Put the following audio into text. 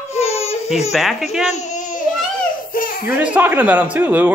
He's back again? Yes. You were just talking about him too, Lou,